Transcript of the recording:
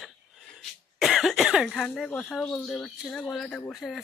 ঠান্ডায় কথাও বলতে পারছি না, গলাটা বসে গেছে।